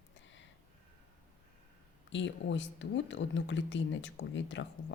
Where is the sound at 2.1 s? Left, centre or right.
Left.